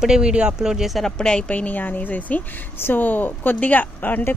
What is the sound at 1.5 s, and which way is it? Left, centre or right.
A woman's voice, left.